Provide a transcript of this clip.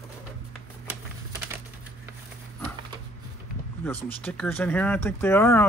We got some stickers in here, I think they are. Oh